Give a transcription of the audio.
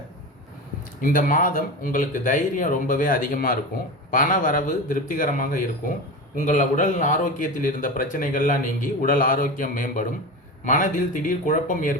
இந்த மாதம் உங்களுக்கு தைரியம் ரொம்பவே அதிகமாக இருக்கும். பண வரவு திருப்திகரமாக இருக்கும். உங்கள் உடல் ஆரோக்கியத்தில் இருந்த பிரச்சனைகள்லாம் நீங்கி உடல் ஆரோக்கியம் மேம்படும். மனதில் திடீர் குழப்பம்.